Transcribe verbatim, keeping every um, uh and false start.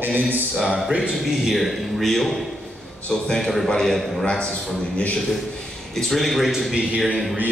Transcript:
And it's uh, great to be here in Rio. So thank everybody at Neuraxis for the initiative. It's really great to be here in Rio.